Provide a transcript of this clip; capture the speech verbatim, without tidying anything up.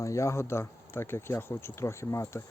Ягода, так як я хочу трохи мати.